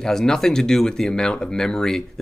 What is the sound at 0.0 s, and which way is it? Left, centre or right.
Speech, centre.